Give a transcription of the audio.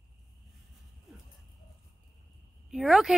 You're okay.